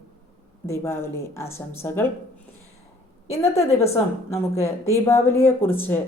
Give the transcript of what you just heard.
ദീപാവലി ആശംസകൾ. ഇന്നത്തെ ദിവസം നമുക്ക് ദീപാവലിയെക്കുറിച്ച്